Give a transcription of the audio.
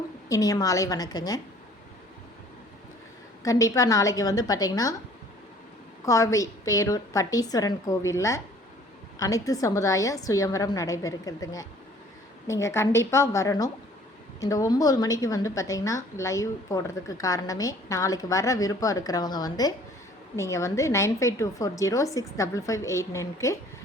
இனிய மாலை வணக்கங்க. கண்டிப்பாக நாளைக்கு வந்து பார்த்திங்கன்னா கோவை பேரூர் பட்டீஸ்வரன் கோவிலில் அனைத்து சமுதாய சுயம்வரம் நடைபெறுகிறதுங்க. நீங்கள் கண்டிப்பாக வரணும். இந்த 9 மணிக்கு வந்து பார்த்திங்கன்னா லைவ் போடுறதுக்கு காரணமே, நாளைக்கு வர விருப்பம் இருக்கிறவங்க வந்து நீங்கள் வந்து 9524065589க்கு.